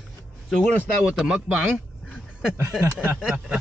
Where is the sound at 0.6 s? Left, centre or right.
Left.